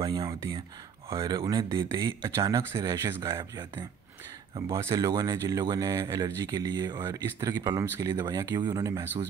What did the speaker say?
दवाइयाँ होती हैं और उन्हें देते ही अचानक से रैशेज़ गायब हो जाते हैं। बहुत से लोगों ने, जिन लोगों ने एलर्जी के लिए और इस तरह की प्रॉब्लम्स के लिए दवाइयाँ की होगी, उन्होंने महसूस।